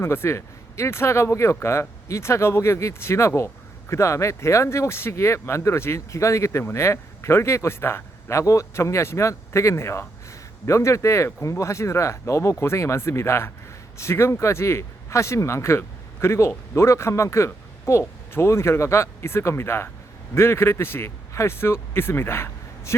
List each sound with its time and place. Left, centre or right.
0.0 s speech: left